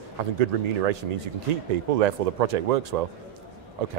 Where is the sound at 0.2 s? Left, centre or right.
Right.